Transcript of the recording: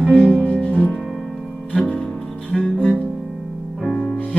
(no speech)